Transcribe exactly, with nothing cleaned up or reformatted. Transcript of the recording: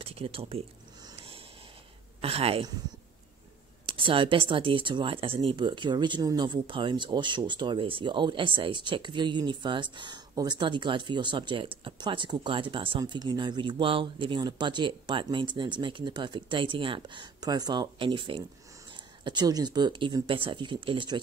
Particular topic. Okay. So, best ideas to write as an ebook: your original novel, poems or short stories, your old essays, check with your uni first, or a study guide for your subject, a practical guide about something you know really well, living on a budget, bike maintenance, making the perfect dating app, profile, anything. A children's book, even better if you can illustrate.